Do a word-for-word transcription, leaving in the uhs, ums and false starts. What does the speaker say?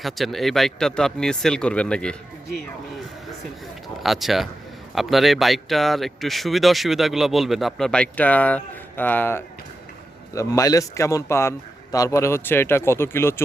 দেখাচ্ছেন, এই বাইকটা তো আপনি সেল করবেন নাকি? জি, আমি সেল করব। আচ্ছা, আপনার এই বাইকটার একটু সুবিধা অসুবিধাগুলো বলবেন। আপনার বাইকটা মাইলেজ কেমন পান, তারপরে হচ্ছে এটা কত কিলো।